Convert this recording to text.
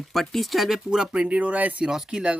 पट्टी स्टाइल में पूरा प्रिंटेड हो रहा है, सिरोस्की लगा।